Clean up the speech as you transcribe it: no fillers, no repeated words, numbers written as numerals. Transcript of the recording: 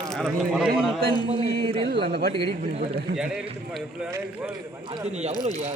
தண்ணீரில் அந்த பாட்டு எடிட் பண்ணி போட்டுறேன். அது நீ எவ்வளோ?